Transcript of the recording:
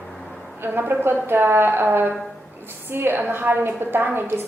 Наприклад, всі нагальні питання, які